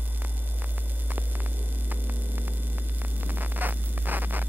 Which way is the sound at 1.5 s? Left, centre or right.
Right.